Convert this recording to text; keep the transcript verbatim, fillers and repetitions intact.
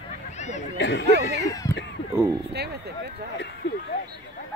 Ooh. Stay with it. Good job.